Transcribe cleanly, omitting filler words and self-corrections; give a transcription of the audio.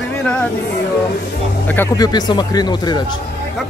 A kako bi opisao Makrinu u tri reči?